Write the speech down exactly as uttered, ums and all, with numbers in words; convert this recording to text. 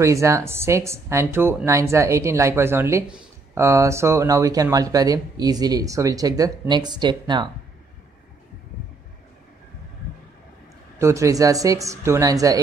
Threes are six and two nines are eighteen, likewise only. Uh, so now we can multiply them easily. So we'll check the next step now. two threes are six, two nines are